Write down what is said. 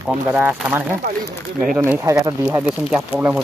कम ज़्यादा सामान है, नहीं तो नहीं खाएगा तो डिहाइड्रेशन क्या प्रॉब्लम हो।